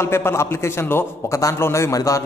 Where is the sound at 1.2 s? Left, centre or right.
Left.